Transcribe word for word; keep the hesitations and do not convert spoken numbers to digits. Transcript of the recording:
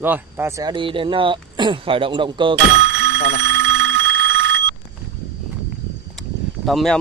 Rồi, ta sẽ đi đến uh, khởi động động cơ con này. Con này. Tầm em.